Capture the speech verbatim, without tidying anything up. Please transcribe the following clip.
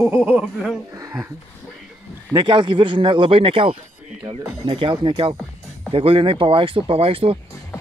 Nekelk į viršų, ne, labai nekelk. Nekeliu. Nekelk, nekelk. Tegul jinai pavaikšto, pavaikšto.